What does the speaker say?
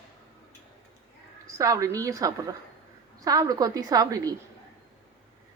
சாப்பிடு, நீயும் சாப்பிட்ற, சாப்பிடு கொத்தி சாப்பிடு நீ.